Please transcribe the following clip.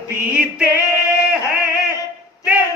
पीते हैं।